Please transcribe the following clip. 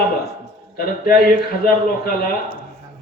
कारण त्या 1000 लोकाला.